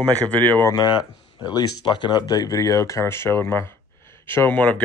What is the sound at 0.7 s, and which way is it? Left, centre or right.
Speech, left.